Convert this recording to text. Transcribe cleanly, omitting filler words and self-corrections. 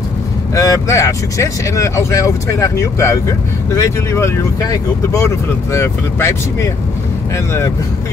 Nou ja, succes. En als wij over 2 dagen niet opduiken, dan weten jullie waar jullie moeten kijken. Op de bodem van het Peipsimeer. En